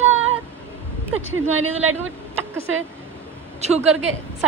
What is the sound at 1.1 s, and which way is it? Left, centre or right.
Speech, right.